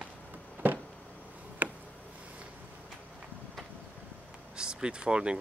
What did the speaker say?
Split folding